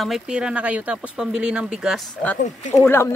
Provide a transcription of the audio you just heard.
May pira na kayo tapos pambili ng bigas at ulam.